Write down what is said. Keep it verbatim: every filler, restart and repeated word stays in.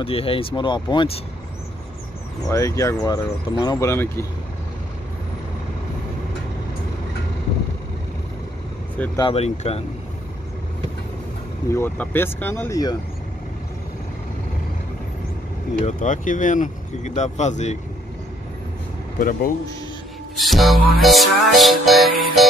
De ré em cima de uma ponte. Olha aqui agora, eu tô manobrando aqui. Você tá brincando. E o outro tá pescando ali, ó. E eu tô aqui vendo o que que dá pra fazer. Por abaixo.